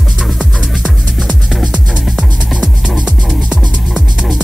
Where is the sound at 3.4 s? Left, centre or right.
Right.